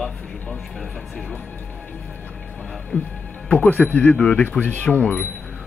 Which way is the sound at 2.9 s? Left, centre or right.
Left.